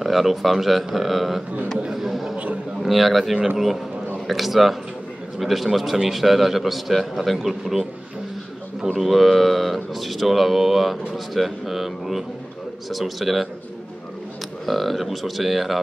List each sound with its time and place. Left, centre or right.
0.0 s a man's voice: centre
2.3 s a man's voice: right
2.8 s speech: centre
8.9 s speech: centre
14.7 s speech: centre